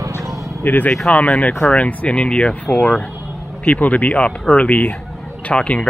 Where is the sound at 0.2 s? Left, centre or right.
Right.